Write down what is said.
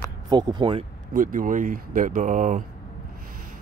Focal point with the way that the